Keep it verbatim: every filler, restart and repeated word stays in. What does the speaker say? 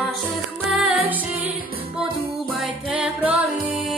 Наших менших, подумайте про них.